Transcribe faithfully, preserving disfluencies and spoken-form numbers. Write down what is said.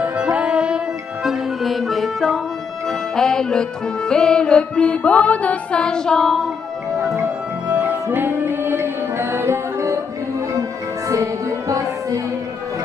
Elle qui l'aimait tant, elle le trouvait le plus beau de Saint-Jean. Mais il ne l'aime plus, c'est du passé.